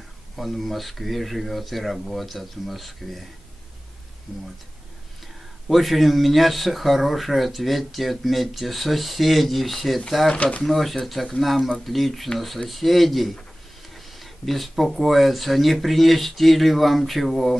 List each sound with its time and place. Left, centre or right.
0.4 s speech: centre
5.7 s speech: centre
10.3 s speech: left
10.6 s speech: centre